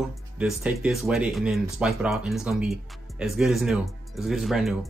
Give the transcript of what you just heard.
Just take this, wet it, and then swipe it off, and it's gonna be as good as new, as good as brand new.